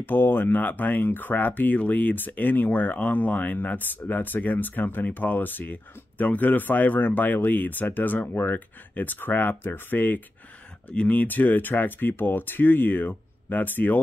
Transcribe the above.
People and not buying crappy leads anywhere online. That's against company policy. Don't go to Fiverr and buy leads. That doesn't work. It's crap. They're fake. You need to attract people to you. That's the